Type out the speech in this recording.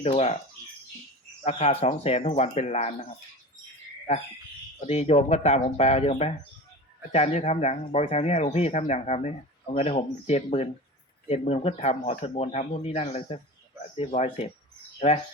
ดูว่า ราคา200,000ทุกวันเป็นล้านนะครับ นะพอดีโยมก็ตามผมไปเอาโยมไป อาจารย์จะทำอย่างบอกทางนี้หลวงพี่ทำอย่างทำนี่เอาเงินให้ผม70,000 70,000ก็ทำหอสวดมนต์ทำนู่นนี่นั่นอะไรสักเรียบร้อยเสร็จใช่ไหม